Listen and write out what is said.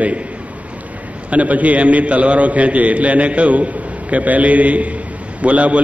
અને પછી એમની તલવારો ખેંચે. એટલે એને કહ્યું કે પહેલી બોલાબોલી.